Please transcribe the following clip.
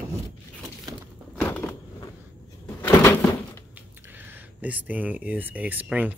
This thing is a spring